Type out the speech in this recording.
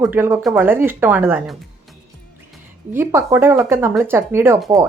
കുട്ടികൾക്കൊക്കെ വളരെ ഇഷ്ടമാണ് താനും. ഈ പക്കോടകളൊക്കെ നമ്മൾ ചട്നിയുടെ ഒപ്പമോ